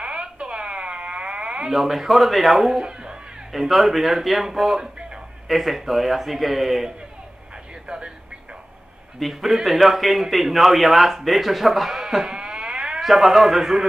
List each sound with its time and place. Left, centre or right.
0.0 s a sound: right
1.7 s a man's voice: centre
2.8 s a sound: right
3.5 s a man's voice: centre
9.2 s a man's voice: centre
13.0 s a man's voice: centre